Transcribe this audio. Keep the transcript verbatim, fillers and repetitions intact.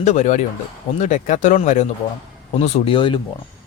രണ്ട് പരിപാടിയുണ്ട്. ഒന്ന് ഡെക്കാത്തലോൺ വരെ ഒന്ന് പോകണം, ഒന്ന് സ്റ്റുഡിയോയിലും പോകണം.